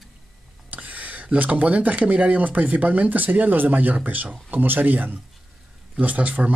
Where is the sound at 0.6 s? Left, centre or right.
Right.